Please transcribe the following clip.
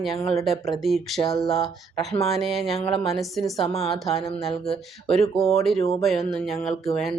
ഞങ്ങളുടെ പ്രതീക്ഷ അല്ലാ. റഹ്മാനെ, ഞങ്ങളെ മനസ്സിന് സമാധാനം നൽക്. 1 കോടി രൂപയൊന്നും ഞങ്ങൾക്ക് വേണ്ട.